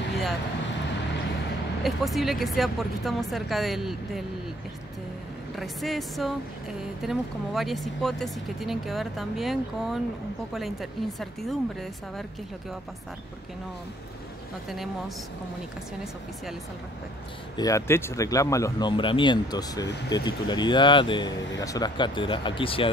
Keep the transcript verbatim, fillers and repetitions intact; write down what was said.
Es posible que sea porque estamos cerca del, del este, receso. Eh, tenemos como varias hipótesis que tienen que ver también con un poco la incertidumbre de saber qué es lo que va a pasar, porque no, no tenemos comunicaciones oficiales al respecto. Eh, ATECH reclama los nombramientos eh, de titularidad de, de las horas cátedra. Aquí se ha